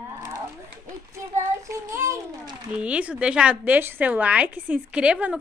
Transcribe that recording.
E ativar o sininho. Isso, já deixa o seu like, se inscreva no